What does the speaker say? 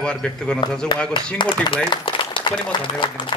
आभार व्यक्त गर्न चाहन्छु। उहाँको सिङ्गो टिमलाई पनि म धन्यवाद दिन।